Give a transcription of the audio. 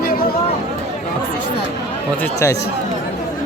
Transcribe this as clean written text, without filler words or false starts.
25 চাইছে।